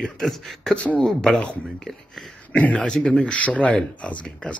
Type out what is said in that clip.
Այդպես գցում ու բրախում ենք էլի։ Այսինքն մենք շռայլ ազգ ենք,